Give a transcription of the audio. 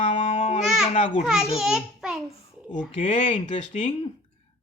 આવી રીતના ના ગોઠવી શકું. ખાલી એક pencil. Okay, interesting.